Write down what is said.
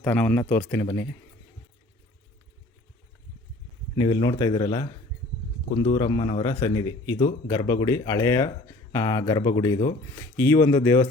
ದೇವಸ್ಥಾನವನ್ನು ತೋರಿಸ್ತೀನಿ ಬನ್ನಿ. ನೀವು ಇಲ್ಲಿ ನೋಡ್ತಾ ಇದ್ದೀರಲ್ಲ, ಕುಂದೂರಮ್ಮನವರ ಸನ್ನಿಧಿ. ಇದು ಗರ್ಭಗುಡಿ, ಹಳೆಯ ಗರ್ಭಗುಡಿ ಇದು. ಈ ಒಂದು ದೇವಸ್ಥಾನ.